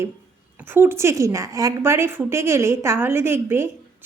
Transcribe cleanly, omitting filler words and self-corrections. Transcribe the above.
ফুটছে কি না। একবারে ফুটে গেলে তাহলে দেখবে।